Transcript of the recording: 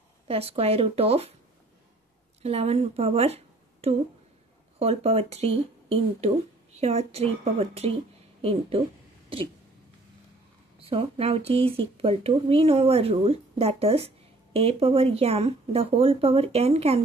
The square root of 11 power 2 whole power 3 into here 3 power 3 into 3. So now g is equal to, we know a rule, that is a power m the whole power n can